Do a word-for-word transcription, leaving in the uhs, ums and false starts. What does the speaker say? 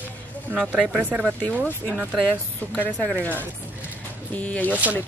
No trae preservativos y no trae azúcares agregadas. Y ellos solitos.